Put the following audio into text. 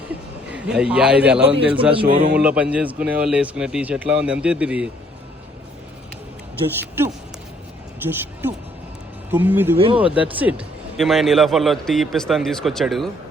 అయ్యా, ఇది ఎలా ఉంది తెలుసా? షోరూమ్ లో పనిచేసుకునే వాళ్ళు వేసుకునే టీ షర్ట్ లా ఉంది. ఎంత ఇది? Just 9,000. Oh, that's it. My నీలోఫర్లో tea ఇప్పిస్తాను తీసుకొచ్చాడు.